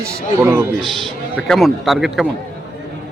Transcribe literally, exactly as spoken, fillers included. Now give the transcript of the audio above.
পনেরো বিশ। তো কেমন টার্গেট কেমন?